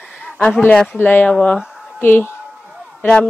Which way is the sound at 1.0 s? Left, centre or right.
Left.